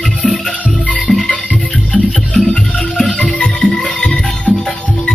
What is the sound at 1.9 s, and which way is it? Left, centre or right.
Music, left.